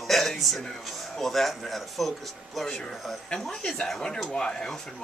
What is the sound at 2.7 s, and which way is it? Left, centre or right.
Speech, centre.